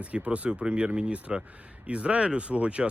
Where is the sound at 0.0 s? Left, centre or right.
Right.